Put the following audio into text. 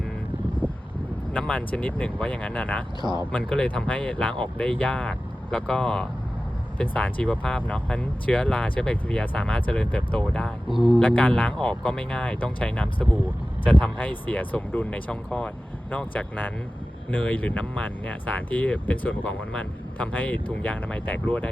น้ำมันชนิดหนึ่งว่าอย่างนั้นนะ ครับ มันก็เลยทำให้ล้างออกได้ยาก แล้วก็เป็นสารชีวภาพเนาะเพราะฉะนั้นเชื้อราเชื้อแบคทีเรียสามารถเจริญเติบโตได้ และการล้างออกก็ไม่ง่ายต้องใช้น้ำสบู่ จะทำให้เสียสมดุลในช่องคลอด นอกจากนั้นเนยหรือน้ำมันเนี่ยสารที่เป็นส่วนประกอบของน้ำมันทำให้ถุงยางอนามัยแตกรั่วได้